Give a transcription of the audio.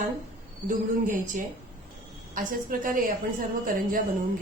दुमडून घ्यायचे. अशाच प्रकारे आपण सर्व करंज्या बनवून.